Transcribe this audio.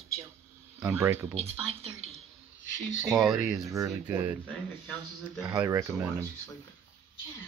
Unbreakable. It's 5:30. She's here. Quality is really good. Thing that counts as a day. I highly recommend them. She's sleeping. Yeah.